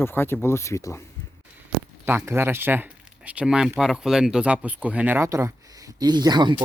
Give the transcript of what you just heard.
В хаті було світло. Так, зараз ще маємо пару хвилин до запуску генератора, і я вам